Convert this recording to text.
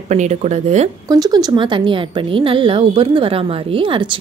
பண்ணிடக்கூடாது. கொஞ்சம் கொஞ்சமாக தண்ணி ஆட் பண்ணி நல்லா உபர்ந்து வரா மாதிரி அரைச்சி.